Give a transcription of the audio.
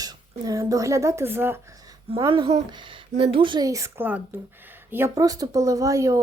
Доглядати за манго не дуже і складно. Я просто поливаю.